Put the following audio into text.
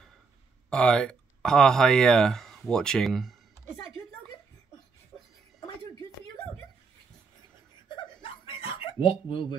Alright, ha ha yeah, watching. Is that good, Logan? Am I doing good for you, Logan? Love me, Logan! What will